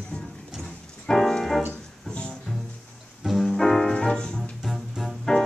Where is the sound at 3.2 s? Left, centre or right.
Centre.